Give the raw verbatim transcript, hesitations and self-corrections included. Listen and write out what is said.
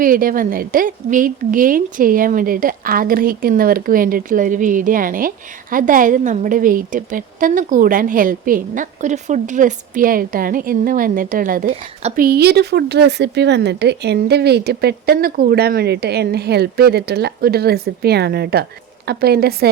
Video വന്നിട്ട് weight gain ചെയ്യാൻ വേണ്ടിയിട്ട് ആഗ്രഹിക്കുന്നവർക്ക് വേണ്ടിയിട്ടുള്ള ഒരു വീഡിയോ ആണ്. അതായത് നമ്മുടെ വെയിറ്റ് പെട്ടെന്ന് കൂടാൻ ഹെൽപ്പ് ചെയ്യുന്ന ഒരു ഫുഡ് റെസിപ്പി ആയിട്ടാണ് ഇന്ന് വന്നിട്ടുള്ളത്. അപ്പോൾ ഈ ഒരു ഫുഡ് റെസിപ്പി വന്നിട്ട് എന്റെ വെയിറ്റ് പെട്ടെന്ന് കൂടാൻ വേണ്ടിയിട്ട് എന്നെ ഹെൽപ്പ് ചെയ്തിട്ടുള്ള ഒരു റെസിപ്പിയാണ് കേട്ടോ. അപ്പോൾ എന്റെ.